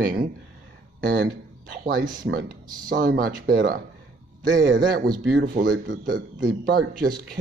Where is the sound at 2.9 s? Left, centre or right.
Right.